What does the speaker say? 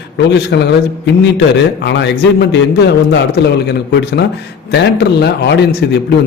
லோகேஷ் கனகராஜ் பின்னிட்டாரு. ஆனால் எக்ஸைட்மெண்ட் எங்கே வந்து அடுத்த லெவலுக்கு எனக்கு போயிடுச்சுன்னா, தேட்டரில் ஆடியன்ஸ் இது எப்படி வந்து